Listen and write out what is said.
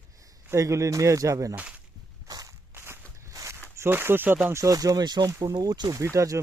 এগুলি নিয়ে যাবে না। 70% জমি সম্পূর্ণ উঁচু ভিটা জমি।